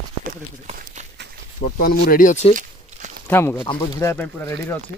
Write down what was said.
ବର୍ତ୍ତମାନ ମୁଁ ରେଡ଼ି ଅଛି ଆମ୍ବ ଝଡ଼ାଇବା ପାଇଁ, ପୁରା ରେଡ଼ିରେ ଅଛି।